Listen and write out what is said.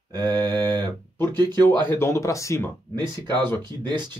Por que que eu arredondo para cima? Nesse caso aqui, deste